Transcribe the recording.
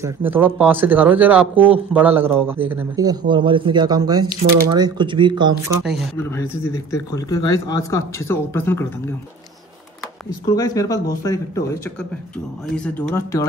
मैं थोड़ा पास से दिखा रहा हूँ जरा, आपको बड़ा लग रहा होगा देखने में, ठीक है। और हमारे इसमें क्या काम का है, इसमें और हमारे कुछ भी काम का नहीं है। मेरे भाई से देखते हैं खोल के गाइस, आज का अच्छे से ऑपरेशन कर देंगे हम इसको। गाइस मेरे पास बहुत सारे इकट्ठे हो गए इस चक्कर में, तो इसे जो ना टेढ़ा।